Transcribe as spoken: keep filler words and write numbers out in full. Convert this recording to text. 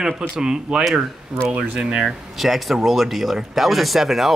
Gonna put some lighter rollers in there. Jack's the roller dealer. That was a seven oh.